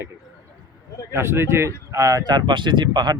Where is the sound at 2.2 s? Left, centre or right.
Right.